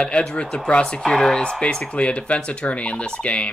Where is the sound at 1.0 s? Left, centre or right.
Centre.